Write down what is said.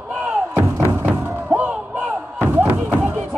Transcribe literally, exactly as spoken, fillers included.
홍만 여기 저기.